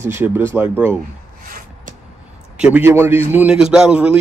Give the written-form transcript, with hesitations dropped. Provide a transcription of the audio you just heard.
And shit, but it's like, bro, can we get one of these new niggas battles released?